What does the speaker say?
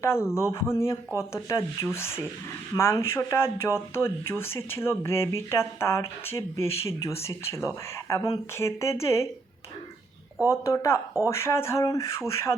লোভনীয়, কতটা জুসি। মাংসটা যত জুসি ছিল, গ্রেভিটা তার চেয়ে বেশি জুসি ছিল এবং খেতে যে কতটা অসাধারণ সুস্বাদু।